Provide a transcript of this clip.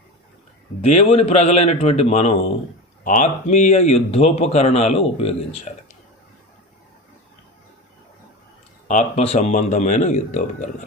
దేవుని ప్రజలైనటువంటి మనం ఆత్మీయ యుద్ధోపకరణాలు ఉపయోగించాలి. ఆత్మ సంబంధమైన యుద్ధోపకరణాలు.